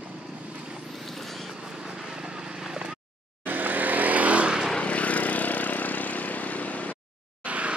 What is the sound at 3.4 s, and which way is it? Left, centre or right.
Vehicle, right.